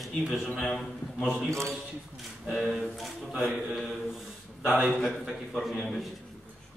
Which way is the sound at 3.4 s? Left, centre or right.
Centre.